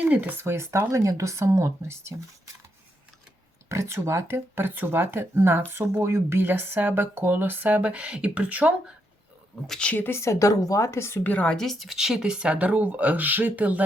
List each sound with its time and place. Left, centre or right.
0.0 s speech: right
3.7 s speech: right; by 8.7 s centre
9.6 s speech: centre
9.9 s speech: left
11.2 s speech: left
11.5 s speech: centre; by 13.8 s right